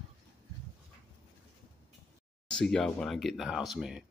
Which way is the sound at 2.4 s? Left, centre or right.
Centre.